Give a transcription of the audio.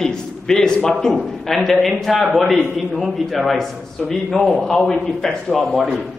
Base, Vatthu, and the entire body in whom it arises. So we know how it affects to our body.